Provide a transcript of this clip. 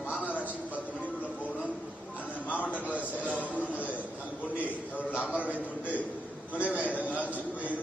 மாநகராட்சிக்கு 10 மணிக்குள்ள போகணும். அந்த மாவட்ட கழக செயலாளரும் நமது அங்கு கொண்டு அவர்கள் அமர வைத்துவிட்டு துணை மேயர் அழைச்சிட்டு போய்.